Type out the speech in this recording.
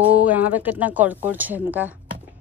यहाँ पे कितना कड़कड़ छे हमका।